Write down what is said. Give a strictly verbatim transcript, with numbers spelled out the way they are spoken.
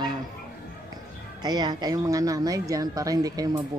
Kaya kayong mga nanay dyan, para hindi kayo mabu